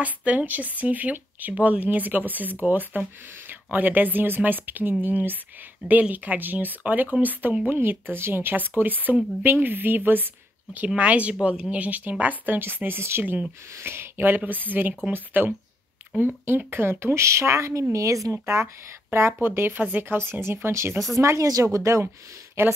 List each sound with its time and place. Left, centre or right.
0.0 s speech: right
16.0 s a sound: right
16.4 s speech: right
17.9 s speech: right
21.2 s speech: right
22.6 s speech: right